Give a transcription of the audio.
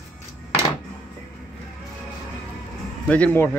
Make it more.